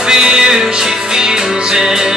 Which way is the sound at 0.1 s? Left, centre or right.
Right.